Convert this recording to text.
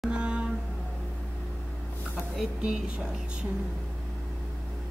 K'ad éí dį́į́' sha'áłchíní.